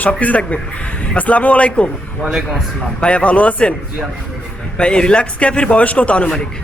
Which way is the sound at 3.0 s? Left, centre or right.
Left.